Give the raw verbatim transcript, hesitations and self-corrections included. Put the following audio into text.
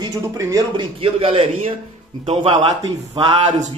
Vídeo do primeiro brinquedo, galerinha. Então vai lá, tem vários vídeos.